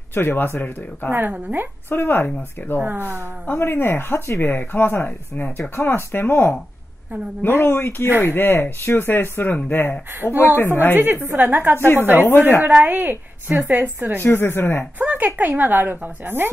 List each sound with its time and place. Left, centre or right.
0.1 s speech: left
1.1 s a woman's voice: right
1.9 s speech: left
2.8 s a woman's voice: right
3.4 s speech: left
11.0 s a woman's voice: right
11.8 s speech: left
12.6 s a woman's voice: right
14.2 s speech: left
15.0 s a woman's voice: right